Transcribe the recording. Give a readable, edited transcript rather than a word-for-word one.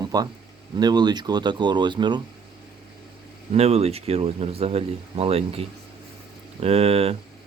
Невеличкого такого розміру. Невеличкий розмір взагалі, маленький.